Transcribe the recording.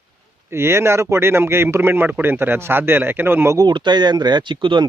ಏನಾದ್ರು ಕೊಡಿ, ನಮಗೆ ಇಂಪ್ರೂವ್ಮೆಂಟ್ ಮಾಡಿಕೊಡಿ ಅಂತಾರೆ. ಅದು ಸಾಧ್ಯ ಇಲ್ಲ. ಯಾಕೆಂದ್ರೆ ಒಂದು ಮಗು ಹುಡ್ತಾ ಇದೆ ಅಂದರೆ ಚಿಕ್ಕದು.